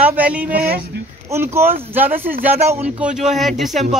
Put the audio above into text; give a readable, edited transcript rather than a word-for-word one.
Valley में है, उनको ज़्यादा से ज़्यादा उनको जो है।